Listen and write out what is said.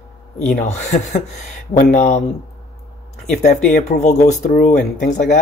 You know, when if the FDA approval goes through and things like that.